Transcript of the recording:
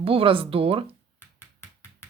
Був раздор.